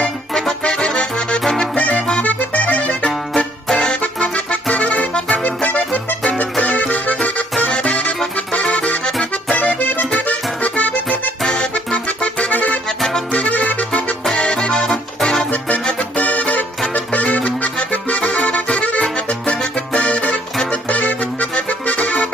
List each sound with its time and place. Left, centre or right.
0.3 s music: centre
1.8 s accordion: left
3.1 s music: centre; by 8.1 s left
8.7 s accordion: left
9.6 s accordion: left
10.2 s music: left
11.1 s accordion: centre
13.3 s music: left
14.3 s music: centre
16.2 s music: left
16.9 s accordion: left
19.4 s music: left
20.9 s accordion: left